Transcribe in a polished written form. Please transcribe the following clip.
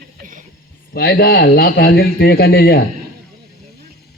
फायदा लात हांजेल ते एकाने या.